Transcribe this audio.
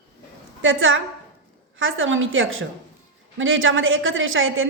त्याचा हा सममिती अक्ष, म्हणजे याच्यामध्ये एकच रेषा येते.